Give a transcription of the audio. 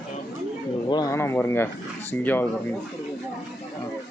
எவ்வளோ ஆனா பாருங்க, சிங்கம் பாருங்க.